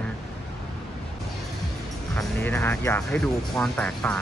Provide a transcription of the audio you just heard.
คันนี้นะฮะอยากให้ดูความแตกต่าง